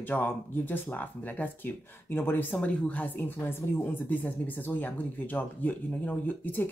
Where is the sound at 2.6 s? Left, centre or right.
Left.